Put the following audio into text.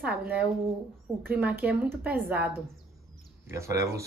Sabe, né? O clima aqui é muito pesado. Já falei a você.